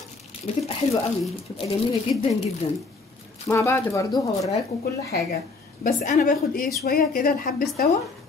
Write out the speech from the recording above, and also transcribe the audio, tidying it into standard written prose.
بتبقى حلوة قوي، بتبقى جميلة جدا جدا. مع بعض برضو هوريها لكم كل حاجة، بس أنا باخد إيه شوية كده لحد استوى.